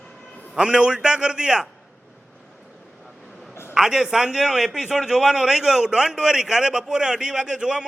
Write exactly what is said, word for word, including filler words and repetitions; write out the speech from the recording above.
हमने उल्टा कर दिया. આજે સાંજેનો એપિસોડ જોવાનો રહી ગયો, don't worry, કાલે બપોરે અઢી વાગે જોવા.